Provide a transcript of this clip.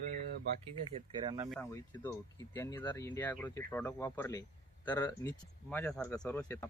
तर बाकीच्या शेतकऱ्यांना मी सांगू इच्छितो की त्यांनी जर इंडिया ॲग्रोचे प्रॉडक्ट वापरले तर निश्चित माझ्यासारखं सर्व शेत.